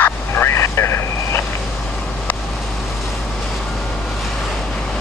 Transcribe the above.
Receive.